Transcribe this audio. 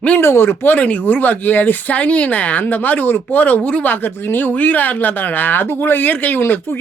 மீண்டும் ஒரு போரை நீ உருவாக்கி, அது சனியனை அந்த மாதிரி ஒரு போரை உருவாக்குறதுக்கு நீ உயிராக இருந்தாடா, அதுக்குள்ளே இயற்கை உன்னை தூக்கி.